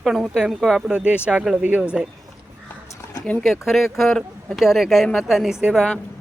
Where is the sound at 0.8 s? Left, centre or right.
Centre.